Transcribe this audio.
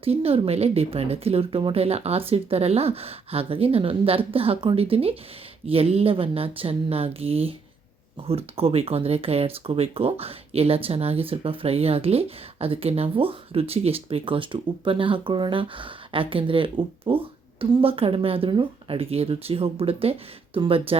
ತಿನ್ನೋರ ಮೇಲೆ ಡಿಪೆಂಡ್. ಕೆಲವರು ಟೊಮೊಟೊ ಎಲ್ಲ ಆರಿಸಿಡ್ತಾರಲ್ಲ, ಹಾಗಾಗಿ ನಾನು ಒಂದು ಅರ್ಧ ಹಾಕ್ಕೊಂಡಿದ್ದೀನಿ. ಎಲ್ಲವನ್ನು ಚೆನ್ನಾಗಿ ಹುರಿದ್ಕೋಬೇಕು, ಅಂದರೆ ಕೈ ಆಡಿಸ್ಕೋಬೇಕು. ಎಲ್ಲ ಚೆನ್ನಾಗಿ ಸ್ವಲ್ಪ ಫ್ರೈ ಆಗಲಿ. ಅದಕ್ಕೆ ನಾವು ರುಚಿಗೆ ಎಷ್ಟು ಬೇಕೋ ಅಷ್ಟು ಉಪ್ಪನ್ನು ಹಾಕ್ಕೊಳ್ಳೋಣ. ಯಾಕೆಂದರೆ ಉಪ್ಪು ತುಂಬ ಕಡಿಮೆ ಆದ್ರೂ ಅಡುಗೆ ರುಚಿ ಹೋಗಿಬಿಡುತ್ತೆ. ತುಂಬ.